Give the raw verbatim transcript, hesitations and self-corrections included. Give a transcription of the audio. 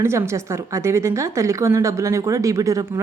జమ చేస్తారు. అదేవిధంగా తల్లికి వందనం డబ్బులు అనేవి కూడా డీబీటీ రూపంలో.